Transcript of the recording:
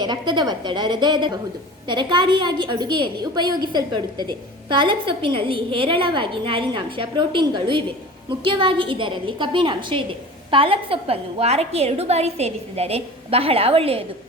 ರಕ್ತದ ಒತ್ತಡ, ಹೃದಯದ ಬಹುದು. ತರಕಾರಿಯಾಗಿ ಅಡುಗೆಯಲ್ಲಿ ಉಪಯೋಗಿಸಲ್ಪಡುತ್ತದೆ. ಪಾಲಕ್ ಸೊಪ್ಪಿನಲ್ಲಿ ಹೇರಳವಾಗಿ ನಾರಿನಾಂಶ, ಪ್ರೋಟೀನ್ಗಳು ಇವೆ. ಮುಖ್ಯವಾಗಿ ಇದರಲ್ಲಿ ಕಬ್ಬಿಣಾಂಶ ಇದೆ. ಪಾಲಕ್ ಸೊಪ್ಪನ್ನು ವಾರಕ್ಕೆ 2 ಬಾರಿ ಸೇವಿಸಿದರೆ ಬಹಳ ಒಳ್ಳೆಯದು.